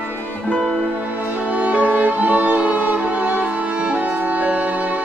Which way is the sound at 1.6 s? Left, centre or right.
Right.